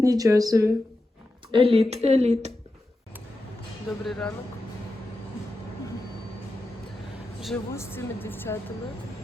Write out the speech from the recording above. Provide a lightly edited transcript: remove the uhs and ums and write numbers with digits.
Нічого собі. Еліт, еліт. Добрий ранок. Живу з цими дівчатами.